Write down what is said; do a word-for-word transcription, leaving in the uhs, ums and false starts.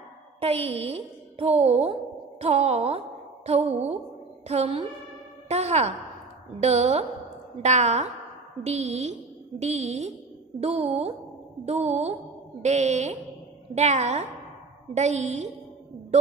ठै, ठो, ठॉ, ठौ, ठम, ठहा. ड, डा, D, D, do, do, day, डॅ, डै.